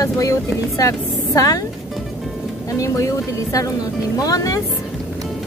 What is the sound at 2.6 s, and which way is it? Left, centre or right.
Speech, left.